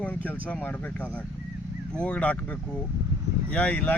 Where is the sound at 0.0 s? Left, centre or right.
Centre.